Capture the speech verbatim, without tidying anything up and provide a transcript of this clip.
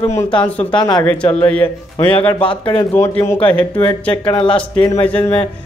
मुल्तान सुल्तान आगे चल रही है। वहीं अगर बात करें दोनों टीमों का head to head check करें, last ten matches में।